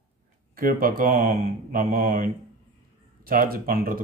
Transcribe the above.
கீழ்ப்பக்கம் நம்ம சார்ஜ் பண்ணுறதுக்கு.